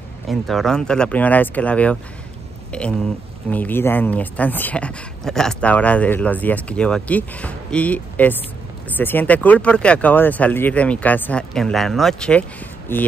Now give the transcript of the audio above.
En Toronto, la primera vez que la veo en mi vida, en mi estancia, hasta ahora de los días que llevo aquí. Y se siente cool porque acabo de salir de mi casa en la noche y